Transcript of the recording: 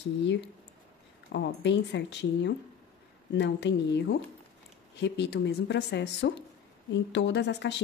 Aqui, ó, bem certinho, não tem erro. Repito o mesmo processo em todas as caixinhas.